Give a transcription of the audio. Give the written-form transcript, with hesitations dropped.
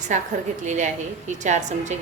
साखर घेतलेली आहे, ही 4 चमचे.